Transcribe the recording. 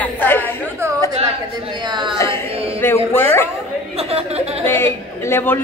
Saludo de la Academia de World, de.